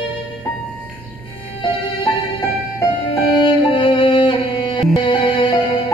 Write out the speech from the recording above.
(no speech)